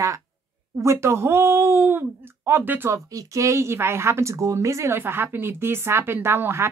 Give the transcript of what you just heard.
With the whole update of Ikay, if I happen to go missing, or if this happened, that one happened.